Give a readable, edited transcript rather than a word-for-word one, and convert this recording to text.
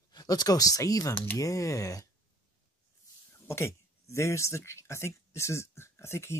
Let's go save him, yeah. Okay, there's the... I think he